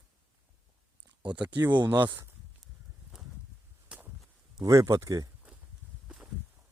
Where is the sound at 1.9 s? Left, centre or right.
Right.